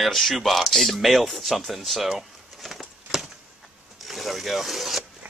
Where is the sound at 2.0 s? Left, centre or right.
Centre.